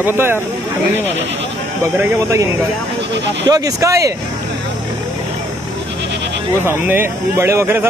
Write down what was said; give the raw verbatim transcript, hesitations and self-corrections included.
पता यार नहीं मालूम बकरा क्या पता किनका, क्यों किसका है ये? वो सामने वो बड़े बकरे सब।